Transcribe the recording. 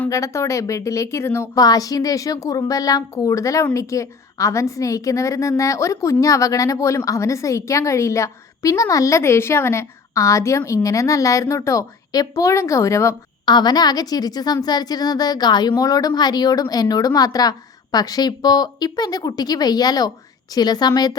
സങ്കടത്തോടെ ബെഡിലേക്കിരുന്നു. വാശിയും ദേഷ്യവും കുറുമ്പെല്ലാം കൂടുതലാ ഉണ്ണിക്ക്. അവൻ സ്നേഹിക്കുന്നവരിൽ നിന്ന് ഒരു കുഞ്ഞു അവഗണന പോലും അവന് സഹിക്കാൻ കഴിയില്ല. പിന്നെ നല്ല ദേഷ്യം അവന്. ആദ്യം ഇങ്ങനെയൊന്നല്ലായിരുന്നു കേട്ടോ, എപ്പോഴും ഗൗരവം. അവനാകെ ചിരിച്ചു സംസാരിച്ചിരുന്നത് ഗായുമോളോടും ഹരിയോടും എന്നോടും മാത്രാ. പക്ഷെ ഇപ്പൊ എന്റെ കുട്ടിക്ക് വയ്യാലോ. ചില സമയത്ത്.